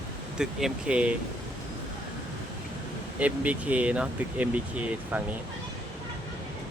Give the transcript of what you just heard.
ตึก MK MBK เนาะตึก MBK ฝั่งนี้